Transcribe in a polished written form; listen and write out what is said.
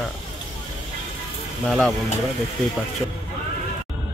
মেলা বন্ধুরা, দেখতেই পাচ্ছ।